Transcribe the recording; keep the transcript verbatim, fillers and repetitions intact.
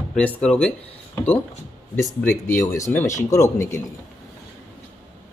Press करोगे तो disc brake दिए हुए इसमें मशीन को रोकने के लिए।